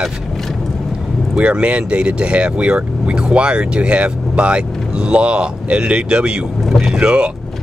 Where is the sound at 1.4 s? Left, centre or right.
Right.